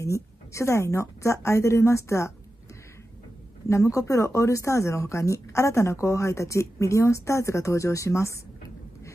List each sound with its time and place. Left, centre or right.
0.0 s speech: left
3.6 s speech: left